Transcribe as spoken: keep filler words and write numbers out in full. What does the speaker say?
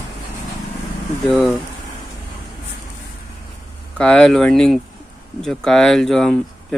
जो कायल वाइंडिंग, जो कायल जो हम।